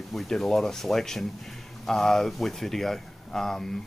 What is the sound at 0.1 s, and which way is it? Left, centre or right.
Speech, centre.